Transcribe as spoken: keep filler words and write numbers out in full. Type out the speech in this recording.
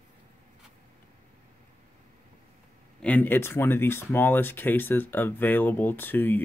And it's one of the smallest cases available to you.